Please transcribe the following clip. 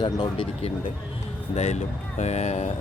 കണ്ടുകൊണ്ടിരിക്കുന്നുണ്ട്. എന്തായാലും.